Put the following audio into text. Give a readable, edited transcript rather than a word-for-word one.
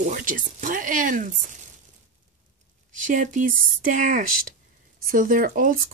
Gorgeous buttons! She had these stashed. So they're old school.